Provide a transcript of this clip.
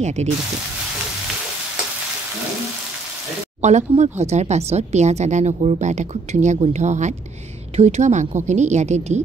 ইয়াতে দি দিছোঁ। অলপ সময় ভজাৰ পাছত পিঁয়াজ, আদা, নহৰুৰ পৰা এটা খুব ধুনীয়া গোন্ধ অহাত ধুই থোৱা মাংসখিনি ইয়াতে দি।